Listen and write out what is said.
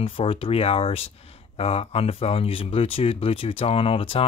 For 3 hours on the phone using Bluetooth. Bluetooth's on all the time.